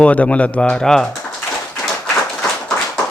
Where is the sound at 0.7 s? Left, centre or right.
Centre.